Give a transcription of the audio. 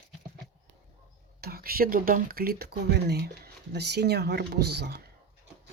Так, ще додам клітковини, насіння гарбуза.